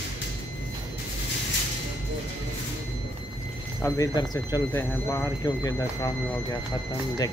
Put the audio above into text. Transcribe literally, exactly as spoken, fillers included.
अब इधर से चलते हैं बाहर, क्योंकि इधर काम हो गया ख़त्म। देख।